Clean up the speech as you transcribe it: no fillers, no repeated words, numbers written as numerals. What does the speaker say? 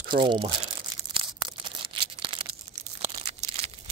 Chrome.